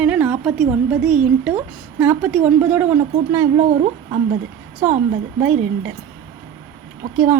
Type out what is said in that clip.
என்ன? 49 இன்ட்டு 49ஓட ஒன்று கூட்டினா எவ்வளோ வரும்? 50. So 50 by 2. ஓகேவா?